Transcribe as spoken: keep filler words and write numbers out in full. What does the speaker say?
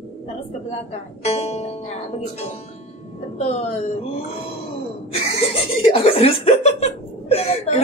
Terus ke belakang. Nah, begitu. Betul. Aku serius. Betul.